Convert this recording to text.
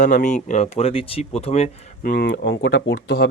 আমি করে দিচ্ছি। প্রথমে অঙ্কটা পড়তে হবে।